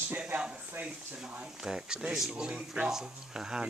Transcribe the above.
Step out in faith tonight. Backstage. Believe God. High.